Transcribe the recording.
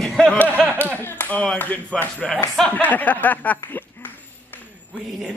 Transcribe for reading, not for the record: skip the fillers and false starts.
Oh, I'm getting flashbacks. We need